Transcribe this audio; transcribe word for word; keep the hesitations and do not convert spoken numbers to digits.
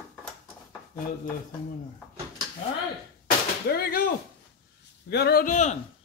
The, the thermometer. All right, there we go. We got her all done.